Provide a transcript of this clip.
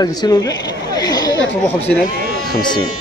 قلت له يطلبوا 50,000. 50.